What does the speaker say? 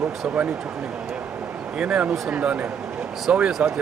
લોકસભાની ચૂંટણી એને અનુસંધાને સૌએ સાથે.